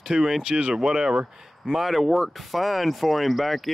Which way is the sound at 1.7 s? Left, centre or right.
Centre.